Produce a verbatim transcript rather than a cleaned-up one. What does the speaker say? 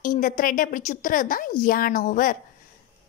இந்த த்ரெட்டை இப்படி சுற்றுறது தான் யான் ஓவர்.